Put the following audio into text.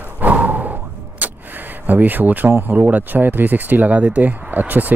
अभी सोच रहा हूँ रोड अच्छा है, 360 लगा देते अच्छे से।